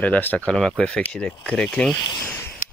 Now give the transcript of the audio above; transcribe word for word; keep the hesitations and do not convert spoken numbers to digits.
De asta ca lumea, cu efect și de crackling.